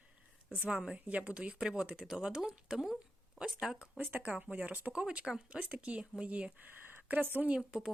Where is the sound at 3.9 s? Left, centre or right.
Right.